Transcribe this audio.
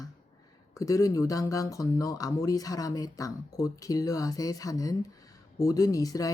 그들은 요단강 건너 아모리 사람의 땅 곧 길르앗에 사는 모든 이스라엘.